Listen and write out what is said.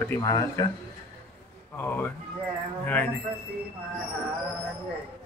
महाराज का। और।